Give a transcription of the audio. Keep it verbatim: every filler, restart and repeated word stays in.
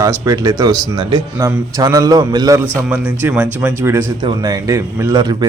Hospital అయితే వస్తుందండి. నా ఛానల్లో మిల్లర్లకు సంబంధించి మంచి మంచి వీడియోస్ అయితే ఉన్నాయండి. Miller repair.